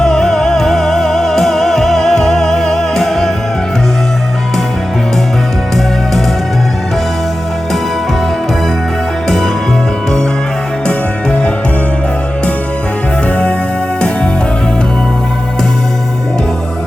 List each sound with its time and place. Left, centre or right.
0.0 s music: centre
10.8 s music: centre
13.2 s music: left